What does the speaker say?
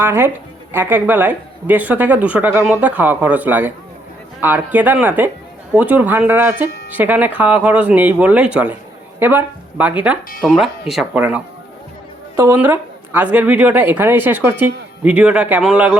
Per head এক এক বেলায় 150 থেকে 200 টাকার মধ্যে খাওয়া খরচ লাগে। আর কেদারনাথে প্রচুর ভান্ডারা আছে, সেখানে খাওয়া খরচ নেই বললেই চলে। এবার বাকিটা তোমরা হিসাব করে নাও। তো বন্ধুরা, আজকের ভিডিওটা এখানেই শেষ করছি। ভিডিওটা কেমন লাগলো?